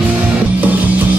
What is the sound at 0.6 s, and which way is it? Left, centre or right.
Music, right.